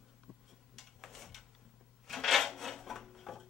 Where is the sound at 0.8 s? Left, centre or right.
Centre.